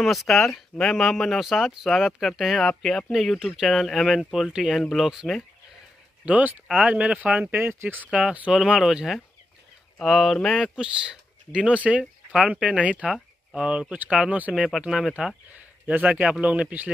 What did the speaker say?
नमस्कार, मैं मोहम्मद नौशाद स्वागत करते हैं आपके अपने YouTube channel MN poultry and blogs में। दोस्त, आज मेरे फार्म पे चिक्स का 16वां रोज़ है और मैं कुछ दिनों से फार्म पे नहीं था और कुछ कारणों से मैं पटना में था। जैसा कि आप लोगों ने पिछले